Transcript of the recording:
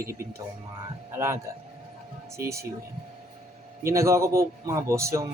Binibenta kong mga alaga, sisiw. Ginagawa ko po, mga boss, yung